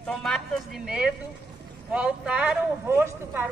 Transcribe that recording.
Tomadas de medo, voltaram o rosto para